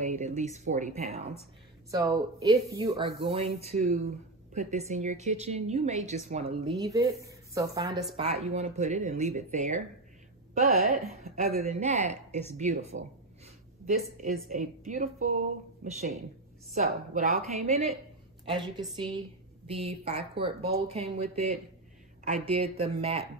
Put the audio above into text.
Weighed at least 40 pounds. So if you are going to put this in your kitchen, you may just want to leave it. So find a spot you want to put it and leave it there. But other than that, it's beautiful. This is a beautiful machine. So what all came in it, as you can see, the 5-quart bowl came with it. I did the matte